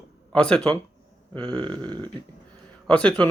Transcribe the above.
Aseton. Asetonu.